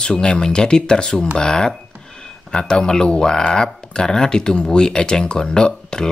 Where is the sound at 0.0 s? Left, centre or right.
Centre.